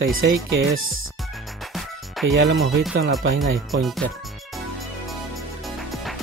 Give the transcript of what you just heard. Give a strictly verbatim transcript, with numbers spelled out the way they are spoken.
Y seis, que es que ya lo hemos visto en la página de Pointer.